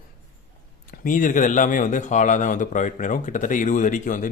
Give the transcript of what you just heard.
மீதி இருக்கிறது எல்லாமே வந்து ஹாலாக தான் வந்து ப்ரொவைட் பண்ணிடுவோம். கிட்டத்தட்ட 20 அடிக்கு வந்து.